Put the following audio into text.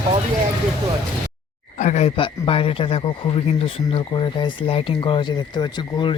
সবই এক দেখতে পাচ্ছি। আর গাইস বাইরেটা দেখো খুবই কিন্তু সুন্দর করে গাইস লাইটিং করা হয়েছে, দেখতে পাচ্ছ গোল।